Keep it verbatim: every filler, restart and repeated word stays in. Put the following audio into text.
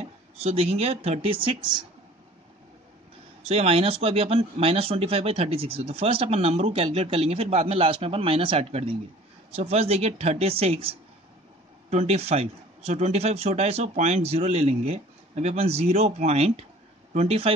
सो देखेंगे thirty six, सो ये minus को अभी अपन minus twenty five by thirty six, तो फर्स्ट अपन नंबर को कैलकुलेट कर लेंगे, फिर बाद में लास्ट में अपन माइनस ऐड कर देंगे। सो फर्स्ट देखिए thirty six twenty five, so twenty five छोटा है, so point zero ले लेंगे। अभी अपन zero point twenty five.